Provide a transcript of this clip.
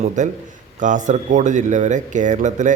മുതൽ കാസർഗോഡ് ജില്ല വരെ കേരളത്തിലെ